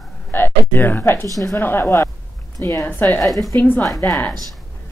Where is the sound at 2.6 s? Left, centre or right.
Left.